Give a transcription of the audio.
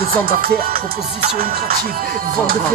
Des hommes d'affaires, propositions lucratives, vente de.